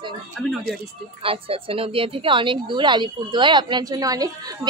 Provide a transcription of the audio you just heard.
আমি নদিয়া ডিস্ট্রিক্ট। আচ্ছা আচ্ছা, নদিয়া থেকে অনেক দূর আলিপুরদুয়ার। আপনার জন্য অনেক।